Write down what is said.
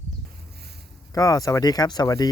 ก็สวัสดีครับสวัสดี